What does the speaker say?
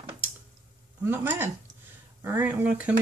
I'm not mad. All right, I'm going to come